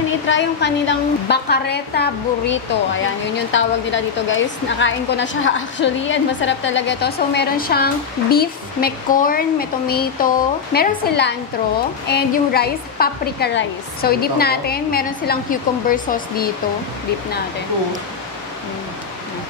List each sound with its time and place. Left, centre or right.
0.3 s a woman's voice: left